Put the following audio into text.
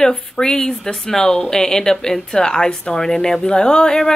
It'll freeze the snow and end up into an ice storm, and then they'll be like, oh, everybody